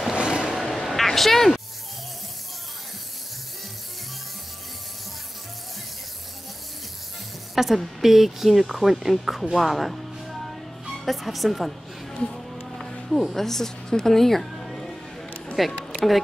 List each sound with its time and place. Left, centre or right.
0.1 s music: right
0.6 s music: centre
7.5 s a woman's voice: centre
9.1 s music: centre
12.1 s music: centre
13.1 s speech: centre